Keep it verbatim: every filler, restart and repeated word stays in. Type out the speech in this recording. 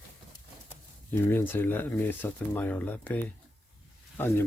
Im więcej miejsca, tym mają lepiej. A nie.